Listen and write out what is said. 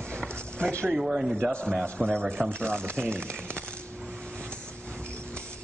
Make sure you're wearing your dust mask whenever it comes around to painting.